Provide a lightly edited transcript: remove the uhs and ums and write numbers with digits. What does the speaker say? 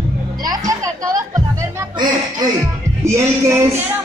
Gracias a todos por haberme acompañado. ¿Y él qué es?